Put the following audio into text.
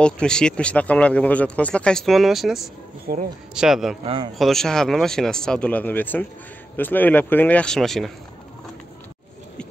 60 70 raqamlarga murojaat qilasizlar. Qaysi tumanning mashinasi? Buxoro. Shahardan. Ha. Buxoro shaharning mashinasi, savdolarni bersin. Do'stlar, o'ylab ko'ringlar, yaxshi mashina.